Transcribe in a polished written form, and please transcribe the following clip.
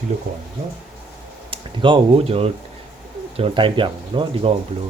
လို့ခေါ်တယ်နော်ဒီကောင်ကိုကျွန်တော်တိုင်းပြပါမယ်နော်ဒီကောင်ဘယ်လို